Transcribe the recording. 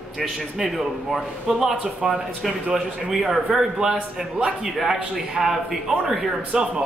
Dishes, maybe a little bit more, but lots of fun. It's going to be delicious, and we are very blessed and lucky to actually have the owner here himself,